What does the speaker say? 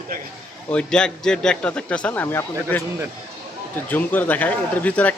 ওই ডেক, যে ডেকটা দেখতেছেন, আমি আপনাদেরকে একটু জুম করে দেখাই। এটার ভিতরে।